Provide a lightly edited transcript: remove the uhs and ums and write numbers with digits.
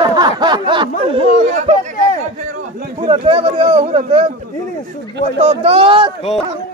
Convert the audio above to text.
Hun a tlem a nia, hun a tlem. In insut buai. Tawp dawn.